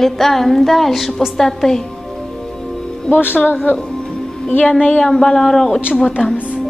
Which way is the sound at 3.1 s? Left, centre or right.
Left.